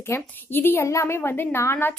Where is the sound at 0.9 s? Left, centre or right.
Left.